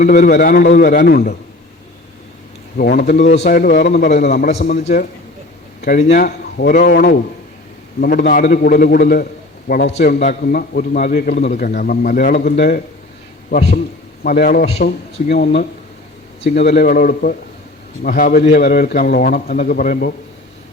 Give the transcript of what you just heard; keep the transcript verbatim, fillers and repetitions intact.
രണ്ട് പേര് വരാനുള്ളവർ വരാനുമുണ്ട്. ഇപ്പോൾ ഓണത്തിന്റെ ദിവസമായിട്ട് വേറൊന്നും പറയുന്നില്ല. നമ്മളെ സംബന്ധിച്ച് കഴിഞ്ഞ ഓരോ ഓണവും നമ്മുടെ നാടിന് കൂടുതൽ കൂടുതൽ വളർച്ചയുണ്ടാക്കുന്ന ഒരു നാഴികക്കല്ലെന്ന് എടുക്കാം. കാരണം മലയാളത്തിന്റെ വർഷം, മലയാള വർഷം ചിങ്ങം ഒന്ന്, ചിങ്ങത്തിലെ വിളവെടുപ്പ്, മഹാബലിയെ വരവേൽക്കാനുള്ള ഓണം എന്നൊക്കെ പറയുമ്പോൾ.